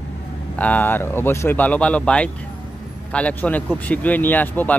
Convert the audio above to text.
আর অবশ্যই ভালো ভালো বাইক কালেকশনে খুব শীঘ্রই নিয়ে আসবো।